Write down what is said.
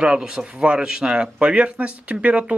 Градусов варочная поверхность, температура.